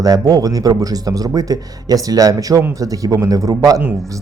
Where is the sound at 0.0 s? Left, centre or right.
Right.